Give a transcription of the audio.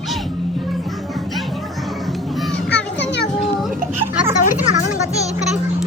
아, 미쳤냐고. 아, 진짜 우리 집만 안 오는 거지? 그래.